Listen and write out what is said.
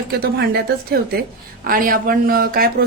शक्यतो भांड्यातच ठेवते आणि आपण काय.